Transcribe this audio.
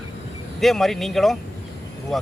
இதே மாதிரி நீங்களும் உருவாக்கு.